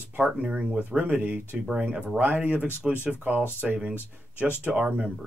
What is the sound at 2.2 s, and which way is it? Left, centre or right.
Speech, right.